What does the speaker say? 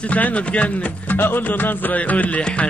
عينه تجنن، أقول له نظرة يقول لي حن.